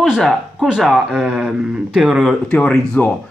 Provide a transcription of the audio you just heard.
Cosa teorizzò?